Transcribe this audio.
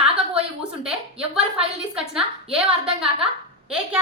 శాఖకు పోయి కూసుంటే ఎవ్వరు ఫైల్ తీసుకొచ్చినా ఏం అర్థం కాక ఏ.